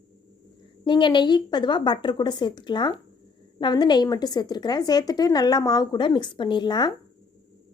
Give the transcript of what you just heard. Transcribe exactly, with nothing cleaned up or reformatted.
நீங்கள் நெய்க்கு பதிவாக பட்டர் கூட சேர்த்துக்கலாம். நான் வந்து நெய் மட்டும் சேர்த்துருக்குறேன். சேர்த்துட்டு நல்லா மாவு கூட மிக்ஸ் பண்ணிடலாம்.